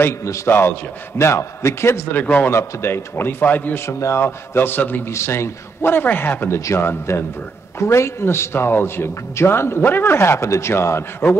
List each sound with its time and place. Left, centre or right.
0.5 s a man's voice: left
2.1 s a man's voice: left
2.5 s a man's voice: left
3.8 s a man's voice: left
5.1 s a man's voice: left
6.5 s a man's voice: left